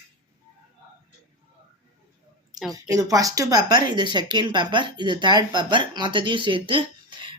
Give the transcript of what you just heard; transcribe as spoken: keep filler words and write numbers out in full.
Okay. இது first paper, இது second paper, இது தேர்ட் பேப்பர். மொத்தத்தையும் சேர்த்து.